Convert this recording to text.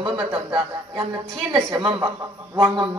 ꯃꯇꯝꯗ ꯌꯥꯝꯅ ꯊꯦꯟꯅ ꯁꯦꯝꯃꯝꯕ ꯋꯥꯉꯝ꯫